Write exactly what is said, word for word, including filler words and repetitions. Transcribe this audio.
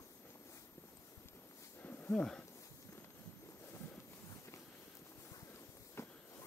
Huh.